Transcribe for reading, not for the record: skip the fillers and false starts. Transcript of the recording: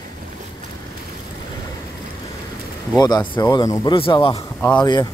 Voda se ovdje ubrzava, ali je